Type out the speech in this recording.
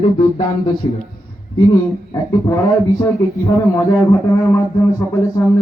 দুর্দান্ত ছিল। তিনি একটি পড়ার বিষয়কে কীভাবে মজার ঘটনার মাধ্যমে সকলের সামনে।